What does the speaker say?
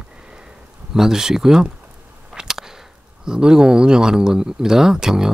만들 수 있고요. 놀이공원 운영하는 겁니다. 경영.